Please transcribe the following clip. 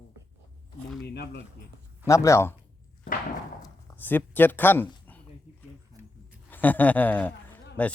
มองนี่นับรถเกีย นับแล้ว17 ขั้น ได้17 คัน ได้